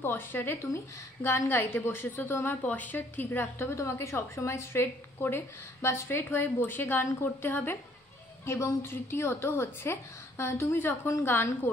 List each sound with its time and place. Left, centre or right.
0.0 s a woman's voice: left
2.6 s a woman's voice: left
6.0 s a woman's voice: left
8.5 s a woman's voice: left